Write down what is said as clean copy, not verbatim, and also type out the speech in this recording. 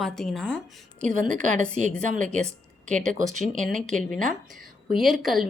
பார்த்தீங்கன்னா இது வந்து கடைசி எக்ஸாமில் கேட்ட கொஸ்டின். என்ன கேள்வினா, உயர்கல்வி.